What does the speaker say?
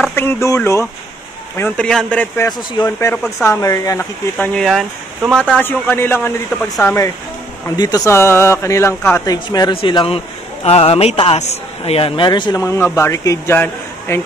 Parting dulo, ayun, 300 pesos yon. Pero pag summer, yan, nakikita nyo yan. Tumataas yung kanilang ano dito pag summer. Dito sa kanilang cottage, meron silang may taas. Ayan, meron silang mga barricade dyan. And